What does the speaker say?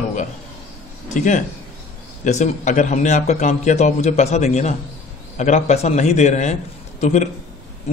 होगा, ठीक है। जैसे अगर हमने आपका काम किया तो आप मुझे पैसा देंगे ना, अगर आप पैसा नहीं दे रहे हैं तो फिर।